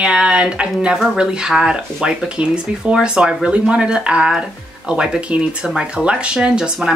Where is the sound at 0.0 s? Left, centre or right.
Centre.